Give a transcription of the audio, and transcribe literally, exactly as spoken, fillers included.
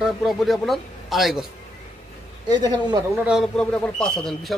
পুরোপুরি আপনার আড়াই গজ। এই দেখেন উনাটা, উনাটা হলো পুরোপুরি আপনার পাঁচ হাজার, বিশাল।